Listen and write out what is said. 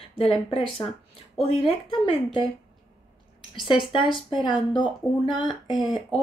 de la empresa o directamente se está esperando una